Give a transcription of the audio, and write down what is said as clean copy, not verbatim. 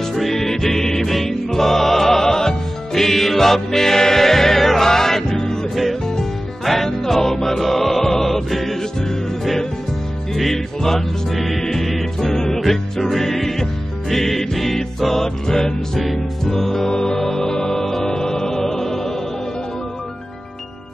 Redeeming blood. He loved me ere I knew him, and all my love is to him. He plunged me to victory beneath the cleansing flood.